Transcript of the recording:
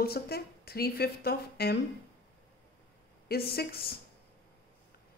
बोल सकते हैं 3/5 of m is 6।